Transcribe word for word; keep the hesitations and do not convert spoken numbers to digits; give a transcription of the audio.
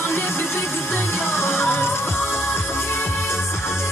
It be bigger than yours.